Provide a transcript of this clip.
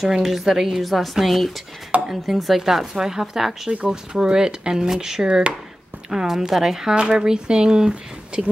Syringes that I used last night and things like that. So I have to actually go through it and make sure that I have everything.